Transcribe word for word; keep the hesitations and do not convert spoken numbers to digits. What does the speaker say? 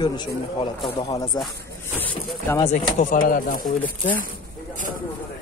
Ko'rinishi umumiy holatda, xudo xolasa. Kamaz to'faralardan qo'yilibdi.